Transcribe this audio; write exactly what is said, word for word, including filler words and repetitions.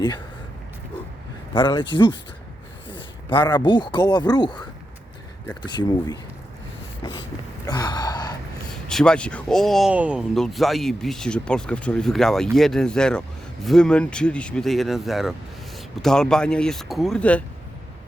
Nie? Para leci z ust. Para buch, koła w ruch. Jak to się mówi. Ah. Trzymajcie się. O, no zajebiście, że Polska wczoraj wygrała jeden zero. Wymęczyliśmy te jeden zero. Bo ta Albania jest, kurde.